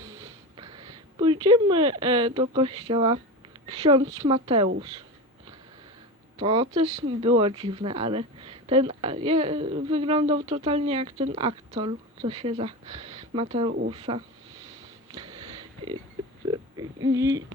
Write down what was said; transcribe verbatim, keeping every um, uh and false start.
Pójdziemy e, do kościoła. Ksiądz Mateusz. To też było dziwne, ale ten a, je, wyglądał totalnie jak ten aktor, co się za Mateusza. I,